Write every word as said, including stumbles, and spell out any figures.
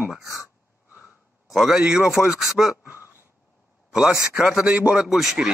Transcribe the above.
Emas. Qolgan yigirma foiz qismi plastik kartadan iborat bo'lishi kerak.